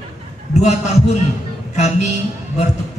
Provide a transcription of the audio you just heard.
2 tahun kami bertepuk.